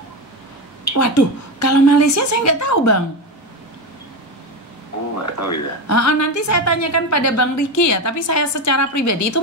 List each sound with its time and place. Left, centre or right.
0.9 s a woman's voice: left
5.2 s a woman's voice: left